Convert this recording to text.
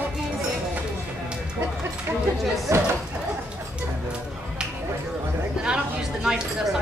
Easy. Just And I don't use the knife for this.